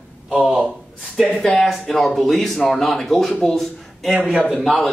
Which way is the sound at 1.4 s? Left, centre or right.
Centre.